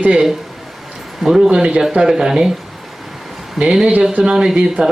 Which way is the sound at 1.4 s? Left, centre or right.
Right.